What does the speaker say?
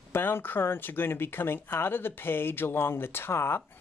Bound currents are going to be coming out of the page along the top.